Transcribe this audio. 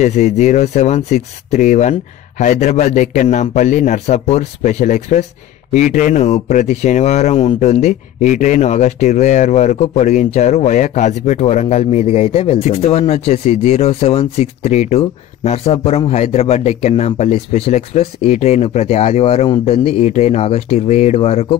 వచ్చేసి 07631 Hyderabad Deccan Nampally Narsapur special express. ఈ train ప్రతి శనివారం ఉంటుంది. ఈ ట్రైన్ ఆగస్టు 26 వరకు పొడిగించారు. వయా కాజీపేట వరంగల్ మీదుగా అయితే వెళ్తుంది. సిక్స్త్ వన్ వచ్చేసి 07632 Narsapuram Hyderabad Deccan Nampally special express. ఈ ట్రైన్ ప్రతి ఆదివారం ఉంటుంది. ఈ ట్రైన్ ఆగస్టు 27 వరకు.